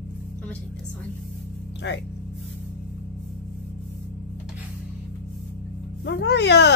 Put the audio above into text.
I'm gonna take this one. All right. Mariah!